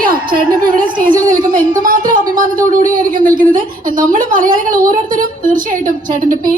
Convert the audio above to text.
ചേട്ടനിപ്പോ ഇവിടെ സ്റ്റേജിൽ നിൽക്കുമ്പോൾ എന്തുമാത്രം അഭിമാനത്തോടുകൂടിയായിരിക്കും നിൽക്കുന്നത്. നമ്മൾ മലയാളികൾ ഓരോരുത്തരും തീർച്ചയായിട്ടും ചേട്ടന്റെ പേര്.